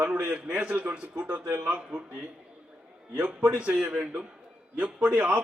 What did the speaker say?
தன்னுடைய national council கூட்டத்தை எல்லாம் கூட்டி எப்படி செய்ய வேண்டும், எப்படி.